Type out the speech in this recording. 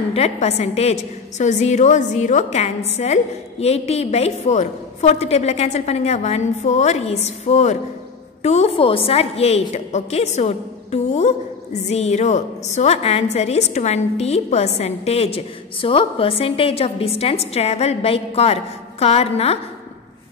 100 percentage. So 0 0 cancel, 80 by 4. Fourth table cancel பண்ணுங்க. 1 4 is 4, 2 4s are 8. Okay, so 2 0. So answer is 20 percentage. So percentage of distance travel by car. Carனா.